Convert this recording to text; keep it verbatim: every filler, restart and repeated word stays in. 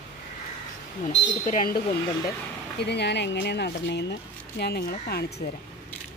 അങ്ങനെ ഇതിപ്പോൾ രണ്ട് കൊമ്പുണ്ട്. ഇത് ഞാൻ എങ്ങനെ നടന്നതെന്ന് ഞാൻ നിങ്ങളെ കാണിച്ചു തരാം.